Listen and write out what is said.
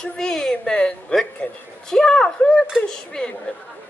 Schwimmen. Rückenschwimmen. Ja, Rückenschwimmen.